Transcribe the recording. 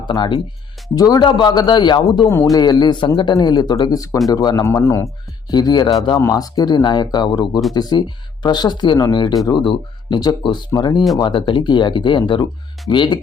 ಮಾತನಾಡಿ, ಜೋಯಿಡಾ ಭಾಗದ ಯಾವುದೋ ಮೂಲೆಯಲ್ಲಿ ಸಂಘಟನೆಯಲ್ಲಿ ತೊಡಗಿಸಿಕೊಂಡಿರುವ ನಮ್ಮನ್ನು ಹಿರಿಯರಾದ ಮಾಸ್ಕೇರಿ ನಾಯಕ ಅವರು ಗುರುತಿಸಿ ಪ್ರಶಸ್ತಿಯನ್ನು ನೀಡಿರುವುದು ನಿಜಕ್ಕೂ ಸ್ಮರಣೀಯವಾದ ಗಳಿಗೆಯಾಗಿದೆ ಎಂದರು. ವೇದಿಕೆ.